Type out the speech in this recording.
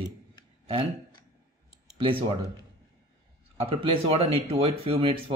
And place order. After place order, need to wait few minutes.